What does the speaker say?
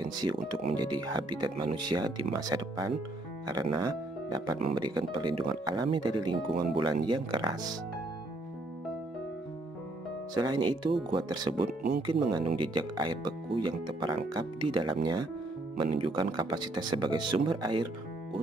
Potensi untuk menjadi habitat manusia di masa depan karena dapat memberikan perlindungan alami dari lingkungan bulan yang keras. Selain itu, gua tersebut mungkin mengandung jejak air beku yang terperangkap di dalamnya, menunjukkan kapasitas sebagai sumber air.